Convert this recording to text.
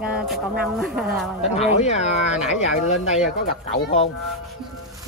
Cậu Năm. Tính hỏi nãy giờ lên đây có gặp cậu không?